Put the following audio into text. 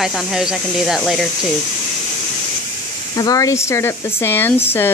Python hose, I can do that later too. I've already stirred up the sand, so